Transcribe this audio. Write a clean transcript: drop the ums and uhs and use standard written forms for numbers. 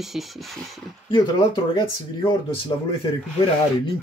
Io tra l'altro, ragazzi, vi ricordo, se la volete recuperare, il link